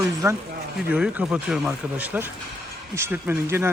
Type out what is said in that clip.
O yüzden videoyu kapatıyorum arkadaşlar. İşletmenin genel